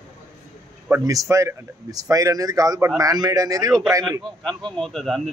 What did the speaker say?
But misfire అంటే misfire అనేది కాదు, but man made అనేది ప్రైమరీ. కన్ఫర్మ్ అవుతుంది అన్ని.